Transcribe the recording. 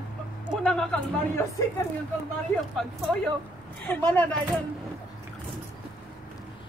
Una nga kalbaryo, second nga kalbaryo, pagtoyo. Kumana na yun.